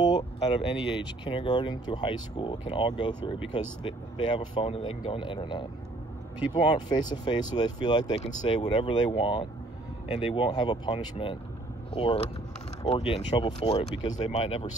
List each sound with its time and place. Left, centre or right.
0.2 s speech: left